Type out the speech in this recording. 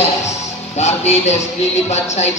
Martinez lilipad side.